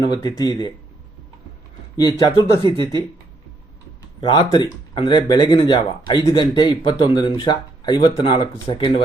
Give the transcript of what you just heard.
ಅನ್ನುವ ತಿಥಿ ಇದೆ. ಈ ಚತುರ್ದಶಿ ತಿಥಿ ರಾತ್ರಿ ಅಂದರೆ ಬೆಳಗಿನ ಜಾವ 5 ಗಂಟೆ 21 ನಿಮಿಷ 54 ಸೆಕೆಂಡ್.